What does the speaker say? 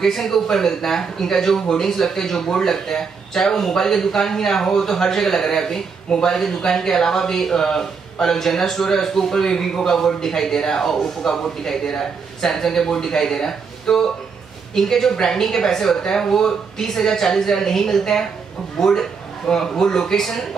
Location के ऊपर मिलता है। इनका जो होर्डिंग्स लगते हैं, जो बोर्ड लगते हैं, चाहे वो मोबाइल की दुकान ही ना हो, तो हर जगह लग रहा है अभी। मोबाइल की दुकान के अलावा भी अलग जनरल स्टोर है, उसके ऊपर भी वीवो का बोर्ड दिखाई दे रहा है और ओप्पो का बोर्ड दिखाई दे रहा है, सैमसंग के बोर्ड दिखाई दे रहा है। तो इनके जो ब्रांडिंग के पैसे होते हैं वो 30,000 40,000 नहीं मिलते हैं। बोर्ड वो लोकेशन।